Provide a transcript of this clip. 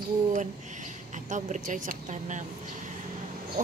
Atau bercocok tanam.